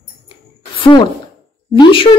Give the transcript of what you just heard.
Fourth, we should